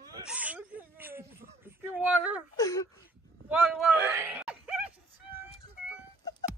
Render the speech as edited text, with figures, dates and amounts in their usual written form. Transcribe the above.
Get water. Water, water.